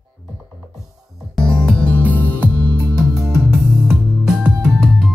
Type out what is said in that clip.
(no speech)